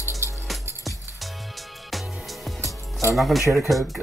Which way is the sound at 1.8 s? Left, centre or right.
Centre.